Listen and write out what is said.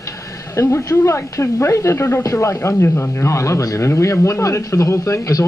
And would you like to grate it, or don't you like onion on your No, I love onion. And we have 1 minute for the whole thing? Is